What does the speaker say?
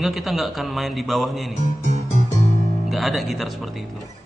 Kita nggak akan main di bawahnya ini. Nggak ada gitar seperti itu.